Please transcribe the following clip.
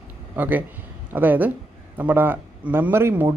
Okay, അതായത് നമ്മുടെ memory.